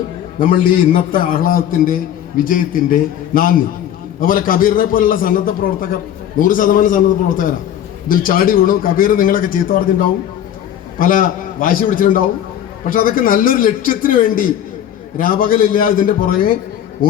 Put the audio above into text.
നമ്മളുടെ ഈ ഇന്നത്തെ ആഹ്ലാദത്തിന്റെ വിജയത്തിന്റെ നാന്ദി. അതുപോലെ കബീറിനെ പോലുള്ള സന്നദ്ധ പ്രവർത്തകർ, 100% സന്നദ്ധ പ്രവർത്തകരാണ്. ഇതിൽ ചാടി വീണു. കബീർ നിങ്ങളൊക്കെ ചീത്ത പറഞ്ഞിട്ടുണ്ടാവും, പല വാശി പിടിച്ചിട്ടുണ്ടാവും. പക്ഷെ അതൊക്കെ നല്ലൊരു ലക്ഷ്യത്തിന് വേണ്ടി രാപകലില്ലാതെ ഇതിന്റെ പുറകെ.